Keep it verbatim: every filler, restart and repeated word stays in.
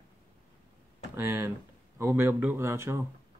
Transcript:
And I wouldn't be able to do it without y'all.